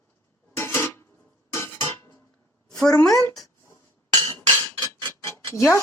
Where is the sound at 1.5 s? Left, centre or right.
Left.